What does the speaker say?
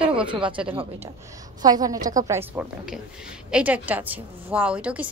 13 বছর বাচ্চাদের হবে এটা। 500 টাকা প্রাইস পড়বে। ওকে, এইটা একটা আছে। ওয়াও, এটাও কি?